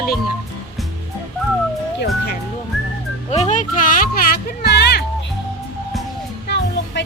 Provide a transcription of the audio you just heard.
ลิงอ่ะ เกี่ยวแขนร่วงเฮ้ยเฮ้ยขาขาขึ้นมา เกาลงไป